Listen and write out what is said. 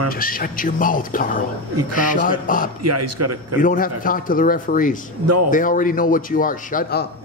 Just shut your mouth, Carl. Shut up. Yeah, he's got to. You don't have to talk to the referees. No. They already know what you are. Shut up.